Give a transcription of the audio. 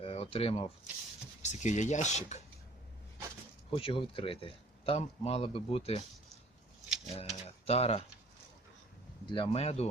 Отримав ось такий ящик. Хочу його відкрити. Там мала би бути тара для меду.